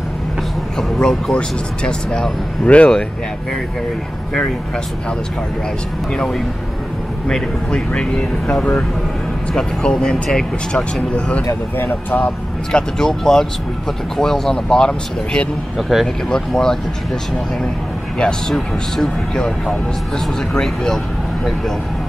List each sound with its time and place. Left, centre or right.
0.7 s a sound: centre
1.0 s speech: centre
6.1 s speech: centre
11.8 s speech: left
12.7 s speech: centre
15.9 s speech: centre
16.3 s speech: centre
18.5 s speech: centre